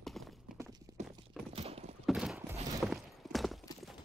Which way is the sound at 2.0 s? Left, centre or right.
Centre.